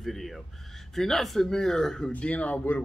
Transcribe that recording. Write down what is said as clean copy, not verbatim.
Video. If you're not familiar who D&R.